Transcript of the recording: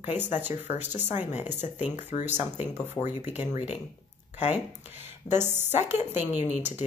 Okay, so that's your first assignment, is to think through something before you begin reading. Okay, the second thing you need to do